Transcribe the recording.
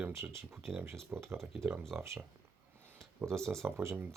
Czy Putinem się spotka taki Trump zawsze. Bo to jest ten sam poziom.